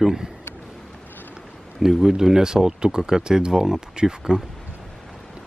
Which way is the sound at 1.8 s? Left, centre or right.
Centre.